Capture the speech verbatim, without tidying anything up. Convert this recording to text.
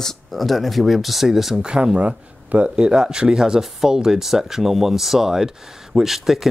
I don't know if you'll be able to see this on camera, but it actually has a folded section on one side, which thickens.